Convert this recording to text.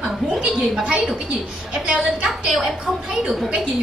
Mà muốn cái gì mà thấy được cái gì. Em leo lên cáp treo em không thấy được một cái gì.